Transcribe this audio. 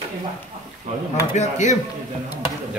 เอาเปียกกิน